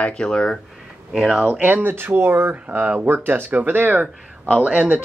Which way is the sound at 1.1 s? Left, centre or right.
Centre.